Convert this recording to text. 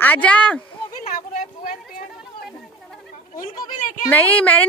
आजा। उनको भी लेके। नहीं, मैंने।